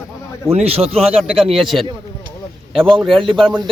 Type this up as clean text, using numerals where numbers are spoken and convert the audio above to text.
উনি 17,000 টাকা নিয়েছেন এবং রেল ডিপার্টমেন্ট।